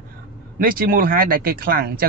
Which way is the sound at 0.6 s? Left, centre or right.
Right.